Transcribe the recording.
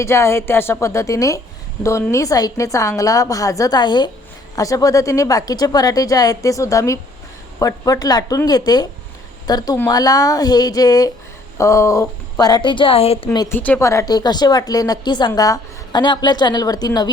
जे आहे ते अशा पद्धतीने दोन्ही साईडने चांगला भाजत आहे. अशा पद्धतीने बाकीचे पराठे जे आहेत ते सुद्धा मी पटपट लाटून घेते. तर तुम्हाला हे जे पराठे जे आहेत, मेथीचे पराठे कसे वाटले नक्की सांगा आणि आपल्या चॅनलवरती नवीन.